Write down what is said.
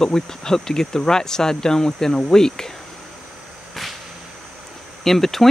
But we hope to get the right side done within a week. In between